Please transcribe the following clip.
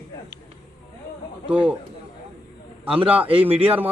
তো আমরা এই মিডিয়ার।